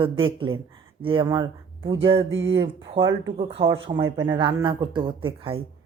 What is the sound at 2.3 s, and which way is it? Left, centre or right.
Speech, right.